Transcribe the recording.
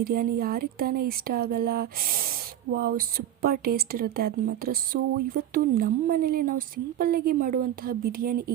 ಬಿರಿಯಾನಿ ಯಾರಿಗೆ ತಾನೇ ಇಷ್ಟ ಆಗಲ್ಲ? Wow, super taste ಇರುತ್ತೆ ಅದು ಮಾತ್ರ. ಸೊ ಇವತ್ತು ನಮ್ಮ ಮನೇಲಿ ನಾವು ಸಿಂಪಲ್ಲಾಗಿ ಮಾಡುವಂತಹ ಬಿರಿಯಾನಿ.